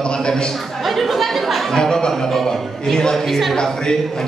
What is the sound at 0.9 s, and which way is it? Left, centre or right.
Chatter, centre.